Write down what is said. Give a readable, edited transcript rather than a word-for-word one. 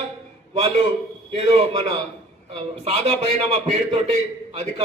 వాళ్ళు ఏదో మన సాదా బైనామా పేరుతోటి అధికార.